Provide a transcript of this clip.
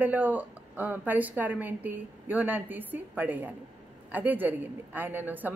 పరిష్కారం ఏంటి? యోనాను తీసి పడేయాలి. అదే జరిగింది. ఆయనను.